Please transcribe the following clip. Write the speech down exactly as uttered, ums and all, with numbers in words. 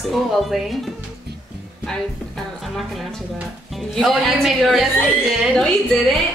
Cool, Jose. I, I don't, I'm not gonna answer that. You oh, you made yours. Yes, I did. No, you didn't.